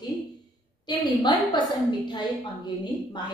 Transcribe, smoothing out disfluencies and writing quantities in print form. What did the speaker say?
તેમની મનપસંદ મીઠાઈ અંગેની માહિતી.